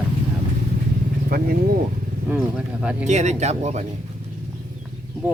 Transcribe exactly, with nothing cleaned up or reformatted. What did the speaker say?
ฝันเห็นงู อืมเพิ่นฝันเห็น เจ๊ได้จับบ่บัดนี้ บ่